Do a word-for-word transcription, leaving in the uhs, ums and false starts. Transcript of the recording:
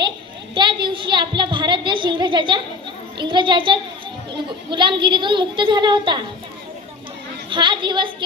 त्या दिवशी आपला भारत देश इंग्रजाच्या इंग्रजाच्या गुलामगिरीतून मुक्त झाला होता. हा दिवस.